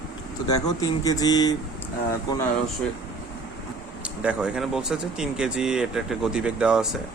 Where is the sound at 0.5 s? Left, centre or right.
Centre.